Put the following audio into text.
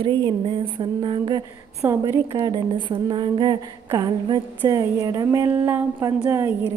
என்ன சொன்னாங்க, சபரி காடுன்னு சொன்னாங்க. கால் வச்ச இடமெல்லாம் பஞ்சாயிரு.